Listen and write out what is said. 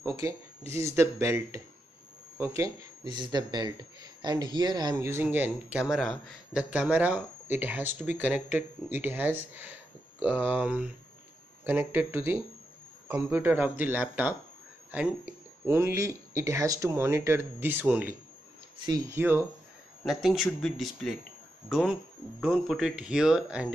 Okay, this is the belt. Okay, this is the belt, and here I am using an camera. The camera, it has to be connected, it has connected to the computer of the laptop, and only it has to monitor this only. See here, nothing should be displayed. Don't put it here and